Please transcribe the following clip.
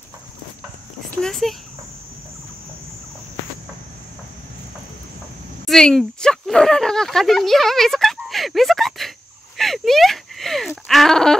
Silase. Jingjok norarang akade nia mesokat, mesokat. Nia.